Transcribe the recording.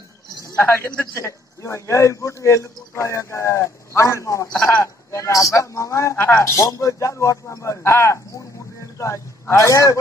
எந்திரிச்சு. இவன் 7 கூட்டம் 7 கூட்டம் எங்க மாமன், எங்க அக்கா மாமன் 9 சால் ஓட்டலாம் பாரு. 3 3 7 தான் ஆச்சு.